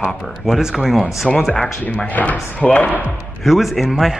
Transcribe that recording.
Hopper. What is going on? Someone's actually in my house. Hello? Who is in my